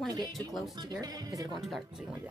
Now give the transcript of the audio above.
Want to get too close to here because it'll go on too dark, so you don't want to do that.